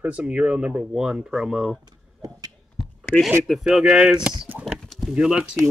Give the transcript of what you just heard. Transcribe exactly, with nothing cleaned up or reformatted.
Prizm Euro number one promo. Appreciate the fill, guys. Good luck to you.